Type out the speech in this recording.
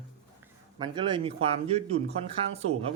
มันก็เลยมีความยืดหยุ่นค่อนข้างสูงครับ